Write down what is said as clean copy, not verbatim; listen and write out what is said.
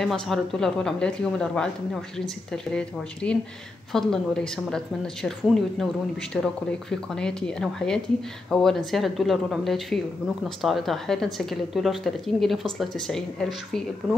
أسعار الدولار والعملات اليوم الأربعاء 28/6/2023. فضلا وليس أمرا، أتمنى تشرفوني وتنوروني باشتراك ولايك في قناتي أنا وحياتي. أولا سعر الدولار والعملات في البنوك نستعرضها حالا. سجل الدولار 30 جنيه فاصلة 90 قرش في البنوك.